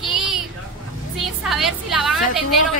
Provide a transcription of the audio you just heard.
Aquí sin saber si la van a atender o